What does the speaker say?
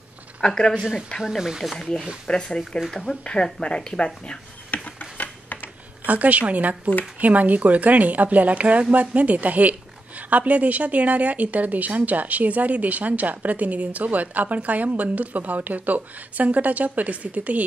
11 वाजून 58 मिनिटं झाली आहेत. प्रसारित करीत आहोत ठळक मराठी बातम्या. आकाशवाणी नागपूर, हेमांगी कुलकर्णी आपल्याला ठळक बातम्या देत आहे. आपल्या देशात येणाऱ्या इतर देशांच्या, शेजारी देशांच्या प्रतिनिधींसोबत आपण कायम बंधुत्वभाव ठेवतो. संकटाच्या परिस्थितीतही.